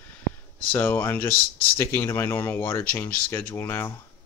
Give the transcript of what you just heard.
So I'm just sticking to my normal water change schedule now.